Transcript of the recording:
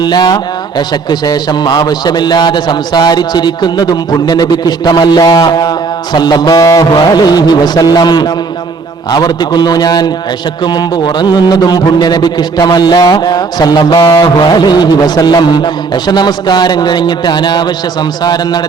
ഇശക്ക് ശേഷം ആവശ്യമില്ലാതെ സംസാരിച്ചിരിക്കുന്നതും പുണ്യനബിക്ക് ഇഷ്ടമല്ല സല്ലല്ലാഹു അലൈഹി വസല്ലം. ആവർത്തിക്കുന്നു ഞാൻ, ഇശക്ക് മുമ്പ് ഉറങ്ങുന്നതും പുണ്യനബിക്ക് ഇഷ്ടമല്ല സല്ലല്ലാഹു അലൈഹി വസല്ലം. ഇശ നമസ്കാരം കഴിഞ്ഞിട്ട് അനാവശ്യ സംസാരം നടത്തി.